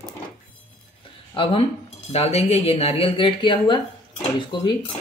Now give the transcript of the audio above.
अब हम डाल देंगे ये नारियल ग्रेट किया हुआ और इसको भी।